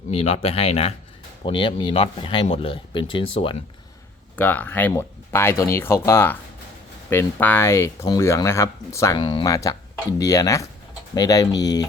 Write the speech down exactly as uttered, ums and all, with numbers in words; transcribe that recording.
มีน็อตไปให้นะ พวกนี้มีน็อตไปให้หมดเลย เป็นชิ้นส่วน ก็ให้หมด ป้ายตัวนี้เขาก็ เป็นป้ายทองเหลืองนะครับ สั่งมาจากอินเดียนะ ไม่ได้มี